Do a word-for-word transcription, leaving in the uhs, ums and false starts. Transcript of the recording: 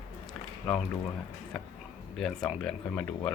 ลองดูสักเดือนสองเดือนค่อยมาดูว่า